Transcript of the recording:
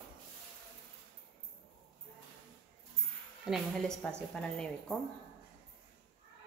Tenemos el espacio para el nevecón.